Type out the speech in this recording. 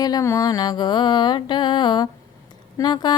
मनगट. नका.